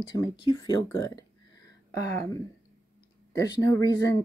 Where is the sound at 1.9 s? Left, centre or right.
Centre.